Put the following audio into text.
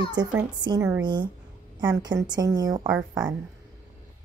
Different scenery and continue our fun.